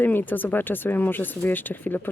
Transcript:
To zobaczę sobie, może sobie jeszcze chwilę.